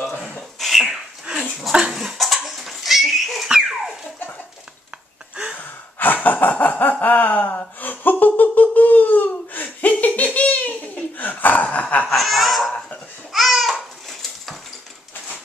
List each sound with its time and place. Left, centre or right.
0.6 s a sound: centre
1.2 s dog: centre
1.7 s laughter: centre
5.3 s gasp: centre
5.9 s a sound: left
12.1 s laughter: centre
13.3 s babbling: centre